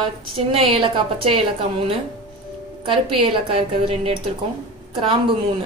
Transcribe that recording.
சின்ன ஏலக்காய், பச்சை ஏலக்காய் 3, கருப்பு ஏலக்காய் இருக்கிறது 2 எடுத்திருக்கோம், கிராம்பு 3.